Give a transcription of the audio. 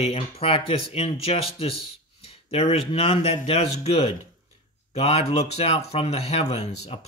And practice injustice. There is none that does good. God looks out from the heavens.